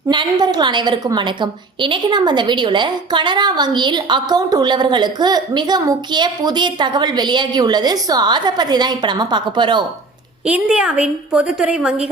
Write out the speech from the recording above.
நண்பர்கள் அனைவருக்கும் வணக்கம். இன்னைக்கு நம்ம அந்த வீடியோல கனரா வங்கியில் அக்கவுண்ட் உள்ளவர்களுக்கு மிக முக்கிய புதிய தகவல் வெளியாகி உள்ளது. ஸோ அதை பத்தி தான் இப்போ நம்ம பார்க்க போறோம். இந்தியாவின் பொதுத்துறை வங்கிகள்.